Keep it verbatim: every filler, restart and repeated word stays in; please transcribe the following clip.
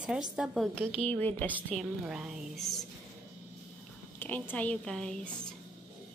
Here's the bulgogi with the steamed rice. Kain tayo, guys.